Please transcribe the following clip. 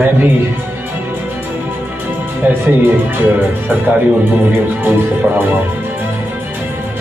मैं भी ऐसे ही एक सरकारी उर्दू मीडियम स्कूल से पढ़ा हुआ हूँ।